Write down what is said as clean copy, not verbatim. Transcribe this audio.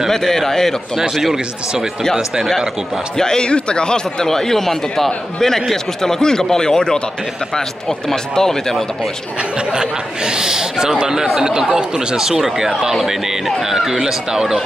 Me tehdään ehdottomasti. Näin se on julkisesti sovittu, että tästä ei enää karkuun päästä. Ja ei yhtäkään haastattelua ilman venekeskustelua. Kuinka paljon odotat, että pääset ottamaan se talvitelulta pois? Sanotaan näin, että nyt on kohtuullisen surkea talvi, niin kyllä sitä odottaa.